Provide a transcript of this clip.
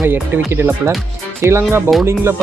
8 wicket இழப்பில். ஸ்ரீலங்கா பவுலிங்கில்.